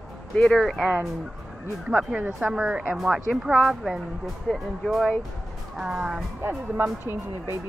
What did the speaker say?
Theater, and you can come up here in the summer and watch improv and just sit and enjoy. Yeah, there's a mom changing a baby.